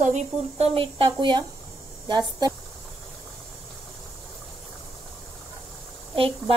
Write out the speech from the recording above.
चवीपुरतं मीठ टाकूया, जास्त. एक.